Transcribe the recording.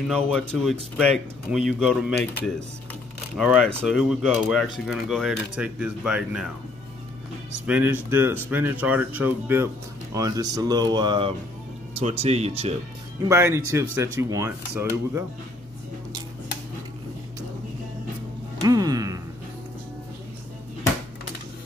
Know what to expect when you go to make this. All right, so here we go. We're actually gonna go ahead and take this bite now. Spinach dip, spinach artichoke dip on just a little tortilla chip. You can buy any chips that you want. So here we go.